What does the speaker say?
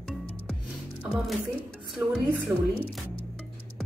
अब हम इसे स्लोली स्लोली।